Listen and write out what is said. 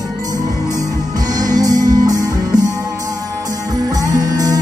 (no speech)